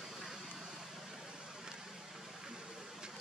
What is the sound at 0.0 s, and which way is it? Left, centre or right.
Vehicle, centre.